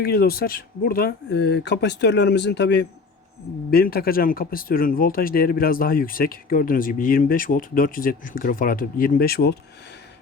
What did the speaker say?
Sevgili dostlar, burada kapasitörlerimizin tabi benim takacağım kapasitörün voltaj değeri biraz daha yüksek. Gördüğünüz gibi 25 volt, 470 mikrofarad, 25 volt.